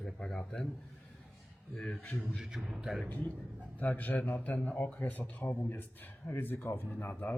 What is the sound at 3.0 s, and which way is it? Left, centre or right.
A man's voice, left.